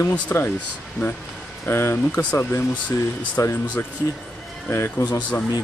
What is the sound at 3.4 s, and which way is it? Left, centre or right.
Speech, left.